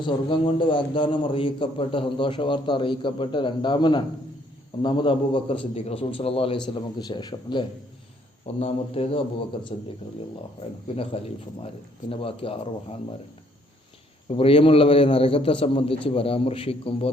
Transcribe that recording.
സ്വർഗം കൊണ്ട് വാഗ്ദാനം അറിയിക്കപ്പെട്ട, സന്തോഷവാർത്ത അറിയിക്കപ്പെട്ട രണ്ടാമനാണ്. ഒന്നാമത് അബൂബക്കർ സിദ്ദീഖ്, റസൂൽ സല്ലല്ലാഹു അലൈഹി വസല്ലമക്ക് ശേഷം അല്ലേ? ഒന്നാമത്തേത് അബൂബക്കർ സിദ്ദീഖ് റളിയല്ലാഹു അൻഹു, പിന്നെ ഖലീഫമാർ, പിന്നെ ബാക്കി 6 മഹാന്മാരുണ്ട്. അപ്പോൾ പ്രിയമുള്ളവരെ, നരകത്തെ സംബന്ധിച്ച് പരാമർശിക്കുമ്പോൾ